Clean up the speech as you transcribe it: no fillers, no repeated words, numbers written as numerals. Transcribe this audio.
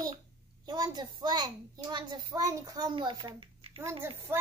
He wants a friend. He wants a friend to come with him. He wants a friend.